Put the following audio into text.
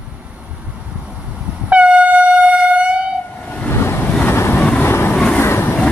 (no speech)